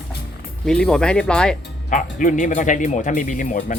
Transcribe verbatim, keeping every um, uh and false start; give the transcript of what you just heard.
มีรีโมทมาให้เรียบร้อย ครับรุ่นนี้มันต้องใช้รีโมทถ้าไม่มีรีโมทมัน